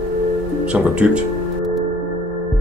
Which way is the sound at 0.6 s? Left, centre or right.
Right.